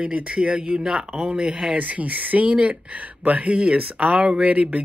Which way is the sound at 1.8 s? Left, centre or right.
Right.